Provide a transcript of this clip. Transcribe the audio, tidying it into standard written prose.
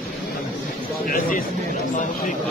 عزيز.